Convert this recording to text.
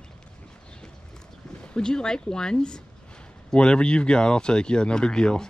Would you like ones? Whatever you've got, I'll take. Yeah, no big deal.